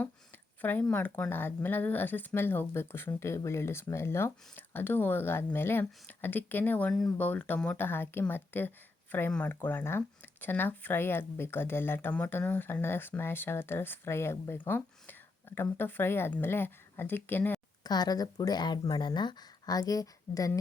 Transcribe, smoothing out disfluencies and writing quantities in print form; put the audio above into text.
Fry ಮಾಡ್ಕೊಂಡಾದಮೇಲೆ ಅದು ಹಸಿ smell ಹೋಗಬೇಕು, ಶುಂಠಿ ಬೆಳ್ಳುಳ್ಳಿ ಸ್ಮೆಲ್ಲು. ಅದು ಹೋಗಾದಮೇಲೆ ಅದಕ್ಕೇ ಒಂದು ಬೌಲ್ ಟೊಮೊಟೊ ಹಾಕಿ ಮತ್ತೆ ಫ್ರೈ ಮಾಡ್ಕೊಳ್ಳೋಣ. ಚೆನ್ನಾಗಿ ಫ್ರೈ ಆಗಬೇಕು ಅದೆಲ್ಲ. ಟೊಮೊಟೊನೂ ಸಣ್ಣದಾಗಿ ಸ್ಮ್ಯಾಶ್ ಆಗೋ ಥರ ಫ್ರೈ ಆಗಬೇಕು. ಟೊಮೊಟೊ ಫ್ರೈ ಆದಮೇಲೆ ಅದಕ್ಕೇ ಖಾರದ ಪುಡಿ ಆ್ಯಡ್ ಮಾಡೋಣ. ಹಾಗೆ ಧನಿಯಾ.